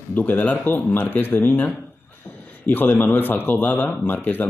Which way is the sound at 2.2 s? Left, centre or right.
Left.